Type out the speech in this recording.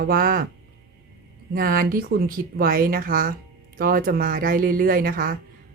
ว่า งานที่คุณคิดไว้นะคะ ก็จะมาได้เรื่อยๆนะคะ